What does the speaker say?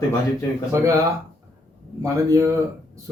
ते भाजपच्या विकासात. बघा, माननीय.